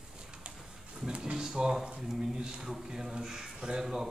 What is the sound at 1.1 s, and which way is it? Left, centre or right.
A man's voice, right.